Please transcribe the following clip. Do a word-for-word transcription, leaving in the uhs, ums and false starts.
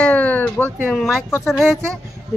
বলতে মাইক প্রচার হয়েছে।